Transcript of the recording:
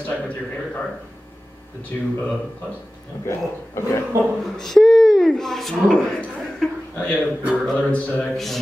Stack with your favorite card, the two of clubs. Okay. Okay. Sheesh. Yeah, your other end stack.